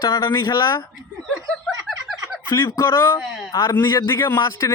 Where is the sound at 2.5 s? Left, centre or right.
Left.